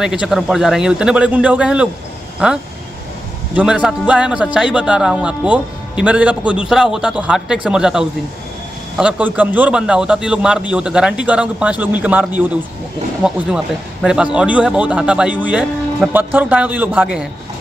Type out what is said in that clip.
के चक्कर में पड़ जा रहे हैं। ये इतने बड़े गुंडे हो गए हैं लोग। हाँ, जो मेरे साथ हुआ है मैं सच्चाई बता रहा हूँ आपको कि मेरे जगह पर कोई दूसरा होता तो हार्ट अटैक से मर जाता उस दिन। अगर कोई कमज़ोर बंदा होता तो ये लोग मार दिए होते। गारंटी कर रहा हूँ कि 5 लोग मिलकर मार दिए होते उस दिन वहाँ पे। मेरे पास ऑडियो है, बहुत हाथापाई हुई है। मैं पत्थर उठाया तो ये लोग भागे हैं।